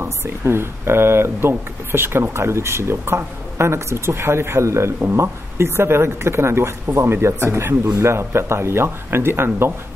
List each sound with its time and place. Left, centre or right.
0.0 s speech: right